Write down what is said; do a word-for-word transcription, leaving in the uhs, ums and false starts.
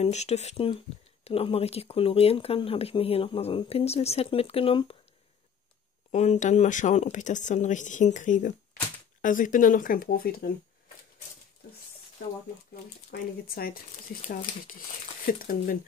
Stiften dann auch mal richtig kolorieren kann, habe ich mir hier nochmal so ein Pinselset mitgenommen. Und dann mal schauen, ob ich das dann richtig hinkriege. Also ich bin da noch kein Profi drin. Das dauert noch, glaube ich, einige Zeit, bis ich da so richtig fit drin bin.